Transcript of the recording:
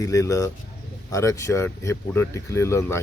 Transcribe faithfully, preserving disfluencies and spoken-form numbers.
दिलेलं आरक्षण हे पुढं टिकलेलं नाही.